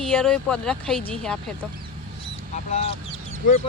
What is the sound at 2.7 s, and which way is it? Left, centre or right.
Speech, centre.